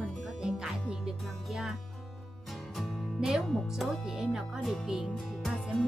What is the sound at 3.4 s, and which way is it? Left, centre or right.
Speech, centre.